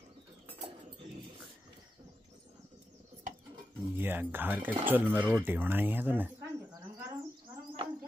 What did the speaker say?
ये घर के चूल्हे में रोटी बनाई है तूने।